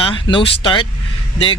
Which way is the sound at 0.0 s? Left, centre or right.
Centre.